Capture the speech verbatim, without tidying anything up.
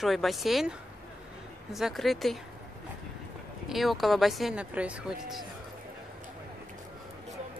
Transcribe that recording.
Большой бассейн закрытый. И около бассейна происходит все.